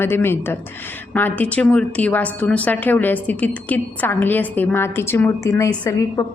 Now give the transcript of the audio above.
मिळतात. मातीची मूर्ती वास्तूनुसार ठेवल्यास ती तितकीच चांगली असते. मातीची मूर्ती नैसर्गिक व.